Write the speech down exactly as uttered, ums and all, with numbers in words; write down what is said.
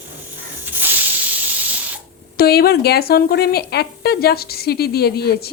তো এবার gas on করে আমি একটা জাস্ট সিটি দিয়ে দিয়েছি।